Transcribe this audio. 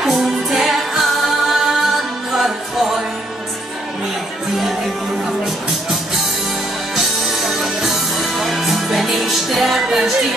Und der andere träumt mit dir. Wenn ich sterbe,